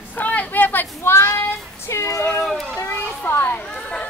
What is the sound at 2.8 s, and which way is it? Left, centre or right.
Children playing, left.